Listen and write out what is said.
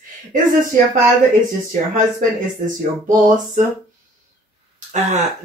Is this your father? Is this your husband? Is this your boss?